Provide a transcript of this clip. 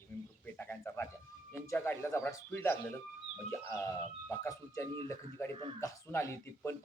MM group पेटाका यांचा राजा यांच्या गाडीला जबराट स्पीड लागलेलं. म्हणजे बकासूरची आणि लखनची गाडी पण घासून आली ती पण.